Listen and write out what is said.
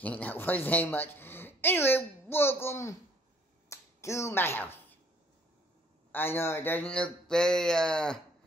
Think that was very much. Anyway, welcome to my house. I know it doesn't look very,